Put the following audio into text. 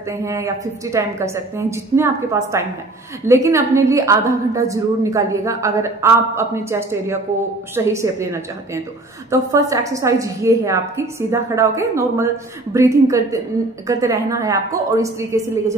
हैं या 50 टाइम कर सकते हैं, जितने आपके पास टाइम है, लेकिन अपने लिए आधा घंटा जरूर निकालिएगा अगर आप अपने चेस्ट एरिया को सही शेप देना चाहते हैं तो। फर्स्ट एक्सरसाइज ये है आपकी, सीधा खड़ा होके नॉर्मल ब्रीथिंग करते करते रहना है आपको और इस तरीके से लेके।